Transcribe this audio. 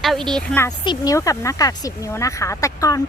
LED ขนาด 10 นิ้วกับหน้ากาก 10 นิ้วนะคะ แต่ก่อน